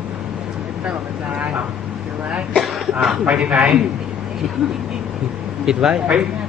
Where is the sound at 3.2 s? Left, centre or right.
Right.